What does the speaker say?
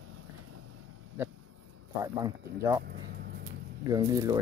Đất thoải bằng kín gió, đường đi lối.